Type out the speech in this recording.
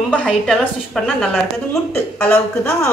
ரொம்ப ஹைட்டெல்லாம் ஸ்டிச் பண்ணால் நல்லா இருக்காது. முட்டு அளவுக்கு தான்.